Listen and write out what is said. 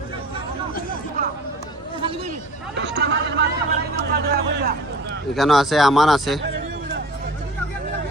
এখানে আছে আমান আছে।